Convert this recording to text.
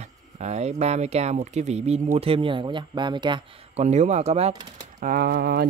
Đấy, 30k một cái vỉ pin mua thêm như này các bác nhá, 30k. Còn nếu mà các bác